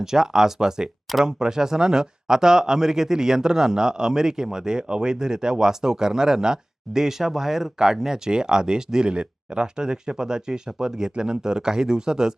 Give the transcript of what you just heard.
आसपास आहे. ट्रम्प प्रशासनानं आता अमेरिकेतील यंत्रणांना अमेरिकेमध्ये अवैधरित्या वास्तव करणाऱ्यांना देशाबाहेर काढण्याचे आदेश दिलेले आहेत. राष्ट्राध्यक्षपदाची शपथ घेतल्यानंतर काही दिवसातच.